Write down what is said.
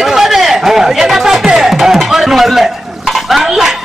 என்ன பார்த்து வரல வரல.